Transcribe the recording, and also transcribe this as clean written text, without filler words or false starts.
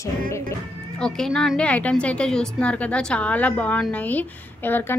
ఓకేనా అండి? ఐటమ్స్ అయితే చూస్తున్నారు కదా, చాలా బాగున్నాయి. ఎవరికైనా.